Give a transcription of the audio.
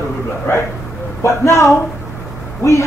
blah, blah, blah, right? But now, we